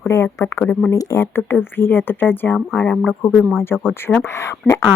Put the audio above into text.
করে এক পাট করে, মানে এতটা ভিড়, এতটা জাম, আর আমরা খুবই মজা করছিলাম। মানে।